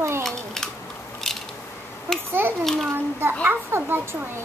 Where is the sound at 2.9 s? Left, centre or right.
Right.